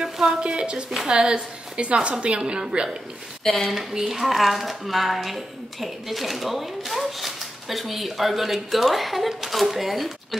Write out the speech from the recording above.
Pocket just because it's not something I'm gonna really need. Then we have my detangling brush, which we are gonna go ahead and open.